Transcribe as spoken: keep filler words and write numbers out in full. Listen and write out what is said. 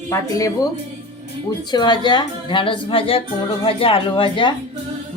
পাতিলেবু, উচ্ছে ভাজা, ঢ্যাঁড়স ভাজা, কুমড়ো ভাজা, আলু ভাজা।